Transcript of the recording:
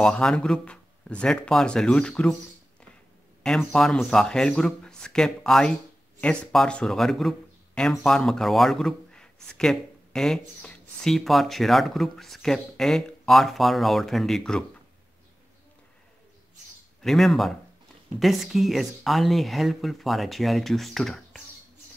Wakhan group, Z for Zaluch group, M for Musakhel group, skip I, S for Surghar group, M for Makarwal group, skip A, C for Cherat group, skip A, R for Rawalpindi group. Remember, this key is only helpful for a geology student.